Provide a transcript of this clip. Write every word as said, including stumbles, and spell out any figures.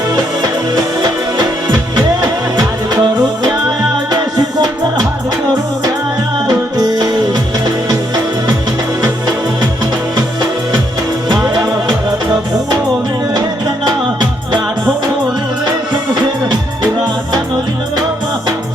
એ હાથ કરું ત્યાં આવજે શિકોતર, હાથ કરું ત્યાં આવજે. મારા ભરત ભુવો વિનવે તના, રાઠોડો વિનવે શમશેર, પુરાતન વિનવામાં.